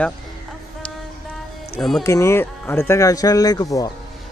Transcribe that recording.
നമുക്കിനി അടുത്ത കാഴ്ചകളിലേക്ക് പോവാം.